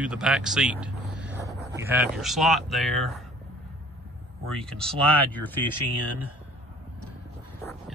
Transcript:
The back seat. You have your slot there where you can slide your fish in.